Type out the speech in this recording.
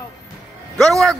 Go to work.